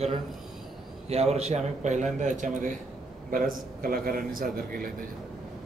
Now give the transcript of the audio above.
कारण यावर्षी आम्ही पहिल्यांदा याच्यामध्ये बऱ्याच कलाकारांनी सादर केलं आहे त्याच्यात.